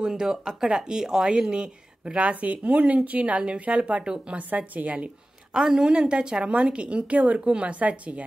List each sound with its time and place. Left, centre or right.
0.0 s speech: centre; by 5.1 s right
5.5 s a woman's voice: centre; by 8.1 s right